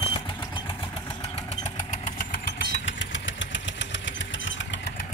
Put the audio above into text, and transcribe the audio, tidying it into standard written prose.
(no speech)